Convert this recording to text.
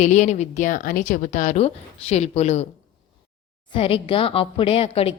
తెలియని విద్య అని చెబుతారు శిల్పులు. సరిగ్గా అప్పుడే అక్కడికి.